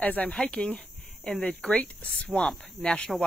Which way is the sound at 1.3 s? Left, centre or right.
Left.